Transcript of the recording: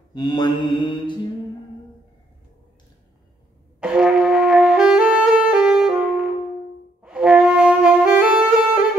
मंजिल।